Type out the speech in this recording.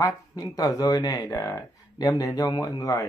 Phát những tờ rơi này để đem đến cho mọi người.